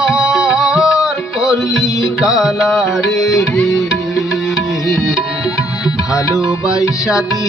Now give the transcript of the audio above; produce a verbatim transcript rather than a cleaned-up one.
করলি কালা রে, ভালোবাসা।